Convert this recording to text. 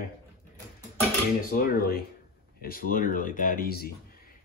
I mean, it's literally that easy.